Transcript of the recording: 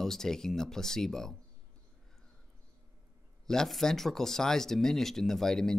Those taking the placebo. Left ventricle size diminished in the vitamin